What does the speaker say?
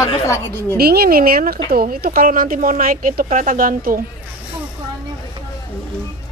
Bagus lagi dingin. Dingin ini enak tuh. Itu kalau nanti mau naik itu kereta gantung. Ukurannya besar.